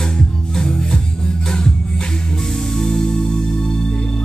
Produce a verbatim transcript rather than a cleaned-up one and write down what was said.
Foi o fim daquele medo bobo.